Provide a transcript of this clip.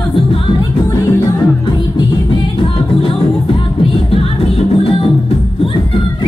రోజువారీ కూలీలం, IT మేధావులం, factory కార్మికులం.